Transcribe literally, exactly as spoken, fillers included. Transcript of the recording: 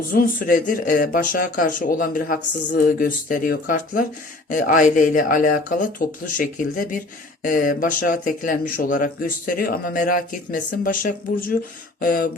Uzun süredir e, Başak'a karşı olan bir haksızlığı gösteriyor kartlar. E, aileyle alakalı toplu şekilde bir e, Başak'a teklenmiş olarak gösteriyor. Ama merak etmesin Başak Burcu. E,